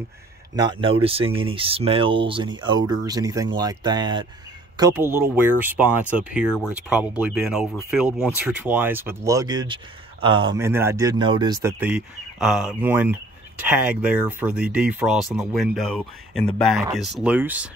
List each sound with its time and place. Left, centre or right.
0.6 s speech: right